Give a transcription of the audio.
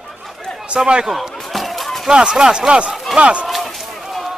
السلام عليكم. خلاص خلاص خلاص خلاص.